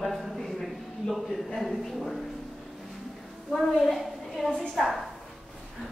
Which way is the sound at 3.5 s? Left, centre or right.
Centre.